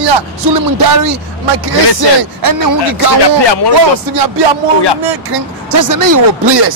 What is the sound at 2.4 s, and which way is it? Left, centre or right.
Speech, right.